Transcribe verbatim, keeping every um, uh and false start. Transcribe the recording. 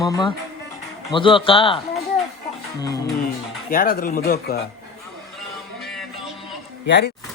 ಅಮ್ಮ ಮಧು ಅಕ್ಕ. ಹ್ಮ್. ಯಾರದ್ರಲ್ಲಿ ಮಧು ಅಕ್ಕ? ಯಾರಿ?